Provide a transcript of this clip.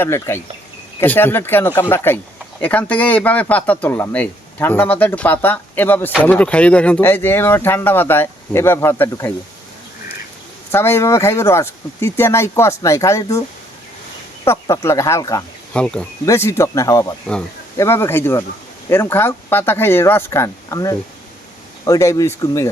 Tablet খাই। Tablet কেন আমরা খাই? এখান থেকে এভাবে পাতা তুললাম, এই ঠান্ডা মাথায় একটু পাতা এভাবে আপনি একটু খাইয়ে দেখেন তো। এই যে এভাবে ঠান্ডা মাথায় এভাবে পাতা একটু খাইবে সবাই, এভাবে খাইবে। রস তিতে নাই, কষ নাই, খালি একটু টক টক লাগে, হালকা। হালকা, বেশি টক না, হাওয়া পাতা। হ্যাঁ। এভাবে খাইতে পারবে। এরকম খাও, পাতা খাই রস খান আপনি, ওই ডায়াবেটিস কমে গেছে।